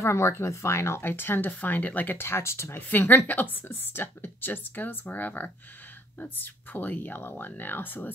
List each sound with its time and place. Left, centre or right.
0.0 s speech: left
2.9 s a woman's voice: left